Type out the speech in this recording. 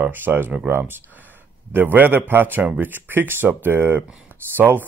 Seismograms. The weather pattern which picks up the